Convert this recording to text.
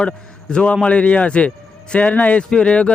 જોવા મળી રહ્યા છે. શહેરના એસપી.